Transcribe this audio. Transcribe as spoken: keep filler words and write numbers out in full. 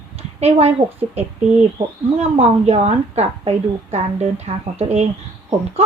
ในวัย หกสิบเอ็ด ปี เมื่อมองย้อนกลับไปดูการเดินทางของตนเอง ผมก็